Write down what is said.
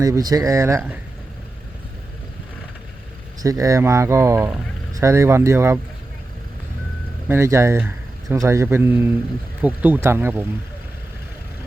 นี่ไปเช็คแอร์แล้ว เช็คแอร์มาก็ใช้ได้วันเดียวครับ ไม่ได้ใจสงสัยจะเป็นพวกตู้ตันครับผม